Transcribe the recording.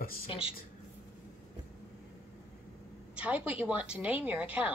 Accept. Type what you want to name your account.